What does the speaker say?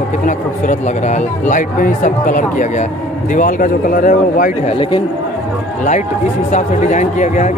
कितना खूबसूरत लग रहा है, लाइट में ही सब कलर किया गया है। दीवार का जो कलर है वो वाइट है, लेकिन लाइट इस हिसाब से डिजाइन किया गया है।